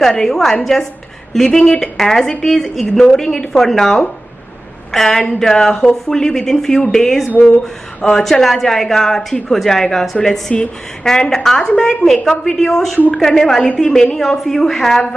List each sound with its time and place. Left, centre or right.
0.0 s a woman's voice: centre
10.5 s a woman's voice: centre